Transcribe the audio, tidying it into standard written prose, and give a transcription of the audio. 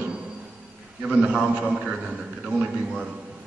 Given the Hom functor, then there could only be one.